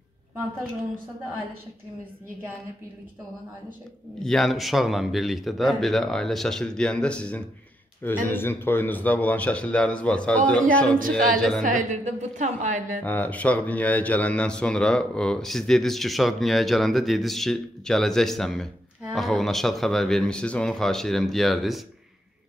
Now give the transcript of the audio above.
Montaj olunsa da ailə şəklimiz yeganə birlikdə olan ailə şəklimiz. Yəni uşaqla birlikdə də belə ailə şəkili deyəndə sizin özünüzün toyunuzda olan şəkilləriniz var. Sadəcə o yarımçıq uşaq dünyaya ailə gələndə sayılır da, bu tam ailə. Hə, uşaq dünyaya gələndən sonra siz dediniz ki, uşaq dünyaya gələndə dediniz ki, gələcəksənmi? Hə. Axı ona şad xəbər vermisiniz, onu xahiş edirəm deyərdiniz.